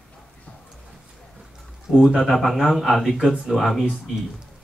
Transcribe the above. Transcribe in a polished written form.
U tatapangan a rikec nu Amis i,